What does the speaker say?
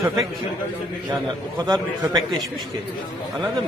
Köpek yani o kadar bir köpekleşmiş ki. Anladın mı?